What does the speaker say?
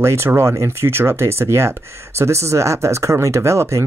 Later on in future updates to the app. So this is an app that is currently developing.